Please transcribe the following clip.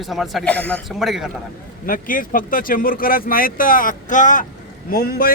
समाजासाठी करणार, 100% करणार आम्ही. नक्कीच, फक्त चेंबूरकरच नाही तर अख्खा मुंबई.